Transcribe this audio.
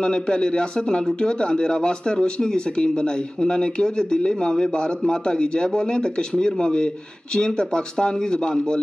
उन्होंने पहले रियासत ना लुटियो ते अंधेरा वास्ते रोशनी की स्कीम बनाई। उन्होंने कहो जे दिल्ली में वे भारत माता की जय बोलें ते कश्मीर में वे चीन ते पाकिस्तान की जबान बोलें।